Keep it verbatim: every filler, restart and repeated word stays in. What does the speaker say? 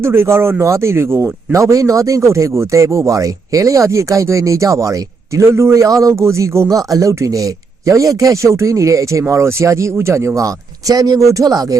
သူတွေကတော့နွားသေးတွေကိုနောက်ဘေးနွားသင်းကုတ်ထဲကိုတည်ပို့ပါတယ်။ဟဲလျာဖြစ်ကင်တွယ်နေကြပါတယ်။ဒီလိုလူတွေအားလုံးကိုစီကုံကအလုတ်တွေနဲ့ရောက်ရက်ခက်ရှုပ်ထွေးနေတဲ့အချိန်မှာတော့ဆရာကြီးဦးကြညွန့်ကချမ်းမြင်ကိုထွက်လာခဲ့။